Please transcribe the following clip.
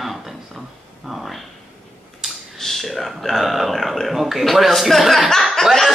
I don't think so. All right. Shit, I don't know. Okay, what else you want? What else?